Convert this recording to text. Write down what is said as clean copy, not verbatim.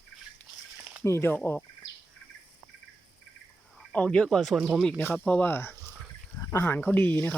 นี่ดอกออก ออกเยอะกว่าสวนผมอีกนะครับ เพราะว่า อาหารเขาดีนะครับ